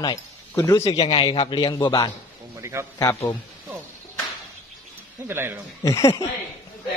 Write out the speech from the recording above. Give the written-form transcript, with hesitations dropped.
หน่อย คุณรู้สึกยังไงครับ เลี้ยงบัวบาน ผมสวัสดีครับ ครับผม ไม่เป็นไรหรอก